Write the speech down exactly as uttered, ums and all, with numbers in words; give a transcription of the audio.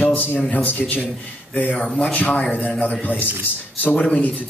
Chelsea and in Hell's Kitchen, they are much higher than in other places. So what do we need to